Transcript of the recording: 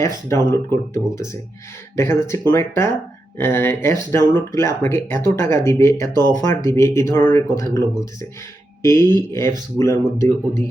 Apps download করতে বলতেছে। দেখা যাচ্ছে কোনো একটা অ্যাপস ডাউনলোড করলে আপনাকে এত টাকা দিবে, এত অফার দিবে, এই ধরনের কথাগুলো বলতেছে। এই অ্যাপসগুলোর মধ্যে।